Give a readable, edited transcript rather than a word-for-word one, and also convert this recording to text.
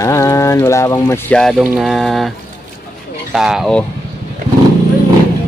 Wala bang masyadong tao.